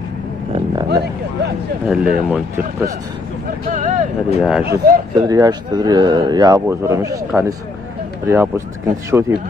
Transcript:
Nneɛnaɛ. Llimun, tiqqest. Ryajet. Ryajet, ryabuz, wala mamec as-qqaren ryabuz, tekken cwayt.